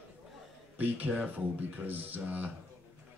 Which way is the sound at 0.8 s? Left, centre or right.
Right.